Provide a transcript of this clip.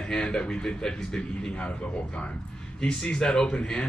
Hand that he's been eating out of the whole time. He sees that open hand.